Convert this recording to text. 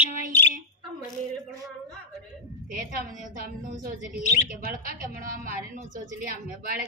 बनवाइए। हम मेरे बनवान लाग रहे। फिर थम नू सोच लिए इनके बालकां के बनवा, म्हारे नू सोच लिए हमें बालक।